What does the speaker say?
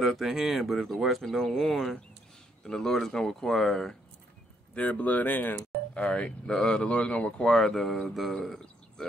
Up their hand, but if the watchman don't warn, then the Lord is gonna require their blood in. All right, the Lord is gonna require the